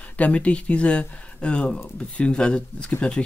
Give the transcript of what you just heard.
Damit ich diese, beziehungsweise es gibt natürlich